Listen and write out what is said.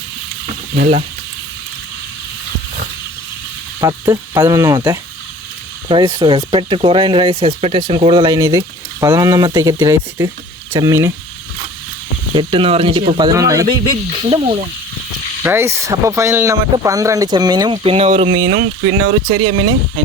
നല്ല 10 11-ാമത്തെ rice. Expect കുറേ rice, expectation കൂടുതലായി. ഇത് 11-ാമത്തേക്ക് എത്തി റൈസ്. ഇത് ചെമ്മീൻ 8 എന്ന് പറഞ്ഞിട്ട് ഇപ്പോൾ 11ആയി റൈസ്. അപ്പോൾ ഫൈനൽ നമുക്ക് 12 ചെമ്മീനും പിന്നെ ഒരു മീനും പിന്നെ ഒരു ചെറിയ മീൻ.